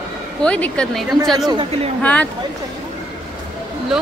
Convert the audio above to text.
कोई दिक्कत नहीं, तुम चलो। हाँ। लो।